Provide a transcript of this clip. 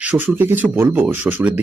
শ্বশুরকে কিছু বলবো? শ্বশুরের।